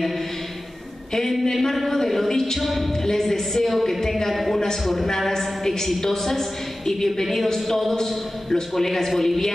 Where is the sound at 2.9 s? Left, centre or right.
Centre.